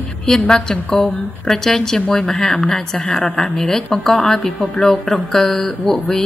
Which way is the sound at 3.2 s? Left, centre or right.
Left.